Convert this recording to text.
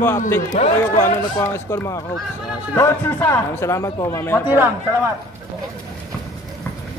Po, update ko po kayo kung ano na po ang score, mga ka-hopes. Sige po. Coach Sisa. Maraming salamat po. Mamaya po. Konti lang, salamat.